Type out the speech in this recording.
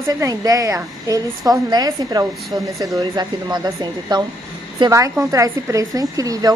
Você tem ideia, eles fornecem para outros fornecedores aqui do Moda Center. Então, você vai encontrar esse preço incrível.